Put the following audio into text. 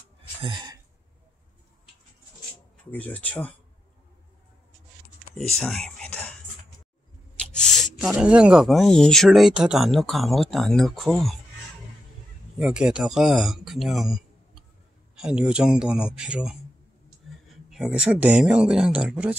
네. 보기 좋죠? 이상입니다. 다른 생각은 인슐레이터도 안 넣고 아무것도 안 넣고 여기에다가 그냥 한 요 정도 높이로 여기서 4명 그냥 널브러져.